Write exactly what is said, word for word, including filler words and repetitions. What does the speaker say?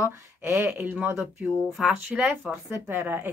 È il modo più facile forse per